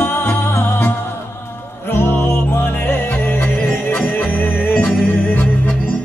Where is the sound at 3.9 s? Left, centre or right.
Left.